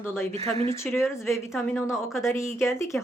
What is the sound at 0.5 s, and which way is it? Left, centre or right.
Speech, right.